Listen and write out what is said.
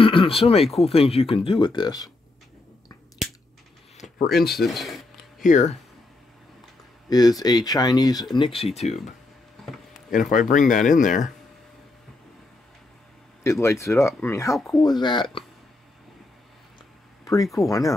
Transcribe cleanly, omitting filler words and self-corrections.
So many cool things you can do with this. For instance, here is a Chinese Nixie tube. And if I bring that in there, it lights it up. I mean, how cool is that? Pretty cool, I know.